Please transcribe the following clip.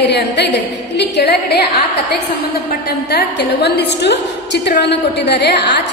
ಅಂತ ಇದೆ. ಇಲ್ಲಿ ಕೆಳಗಡೆ ಆ ಕತೆಗೆ ಸಂಬಂಧಪಟ್ಟಂತ ಕೆಲವೊಂದಿಷ್ಟು ಚಿತ್ರಗಳನ್ನು ಕೊಟ್ಟಿದ್ದಾರೆ. ಆ